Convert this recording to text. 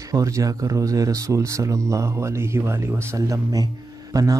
और जाकर रोज़े रसूल सल्लल्लाहु अलैहि वसल्लम में पनाह।